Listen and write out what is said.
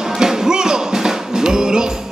Rudolph, Rudolph.